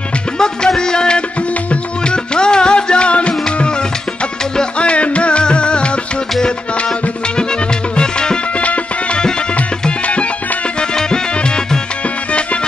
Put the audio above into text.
مڪر ۽ ڪوڙ ٿا ڄاڻن، عقل ۽ نفس ڏي تاڙن.